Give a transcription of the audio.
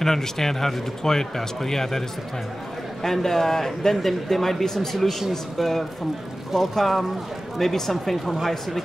Can understand how to deploy it best. But yeah, that is the plan. And then there might be some solutions from Qualcomm, maybe something from HiSilicon.